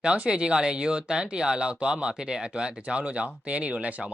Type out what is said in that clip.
ပြောင်းရွှေ့ကြေးကလည်းယူရိုတန်း100လောက်သွားမှာဖြစ်တဲ့အတွက်တကြောင်တို့ကြောင့်တရဲနေတို့လက်ရှောင်။